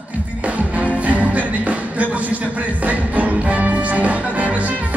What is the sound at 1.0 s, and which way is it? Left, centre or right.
Music, right.